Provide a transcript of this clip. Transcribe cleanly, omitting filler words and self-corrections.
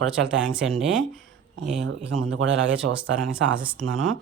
కూడా చాలా thanks అండి. ఇక ముందు కూడా ఇలాగే చూస్తారనేసి ఆశిస్తున్నాను.